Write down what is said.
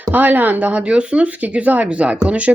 Halen daha diyorsunuz ki güzel güzel konuşabilir.